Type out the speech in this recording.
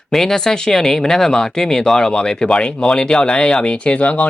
မေ28ရက်နေ့မနက်ဖြန်မှာတွေ့မြင်သွားတော့မှာပဲဖြစ်ပါတယ်။မော်လင်တယောက်လိုင်းရရပြီးခြေစွမ်းကောင်း